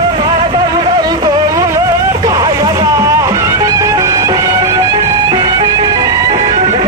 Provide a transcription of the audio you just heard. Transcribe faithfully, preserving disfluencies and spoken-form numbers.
మాటలు.